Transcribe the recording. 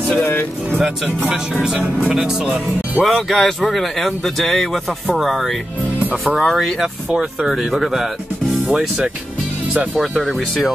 Today, that's at Fisher's in Peninsula. Well, guys, we're gonna end the day with a Ferrari. A Ferrari F430. Look at that. LASIK. It's that 430 we see all.